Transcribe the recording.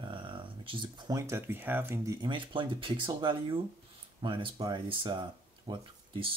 which is the point that we have in the image plane, the pixel value, minus by this what this